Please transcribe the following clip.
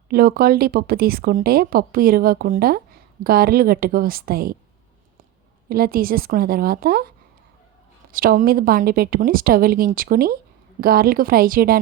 లో క్వాలిటీ పప్పు తీసుకుంటే పప్పు ఇరవకుండా గారెలు గట్టిగా వస్తాయి. ఇలా తీసేసుకున్న తర్వాత స్టవ్ మీద బాండి పెట్టుకుని స్టవ్ వెలిగించుకుని గారెలకు ఫ్రై చేయడానికి.